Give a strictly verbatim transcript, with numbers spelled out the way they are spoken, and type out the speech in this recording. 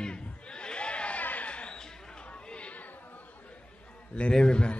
Let everybody.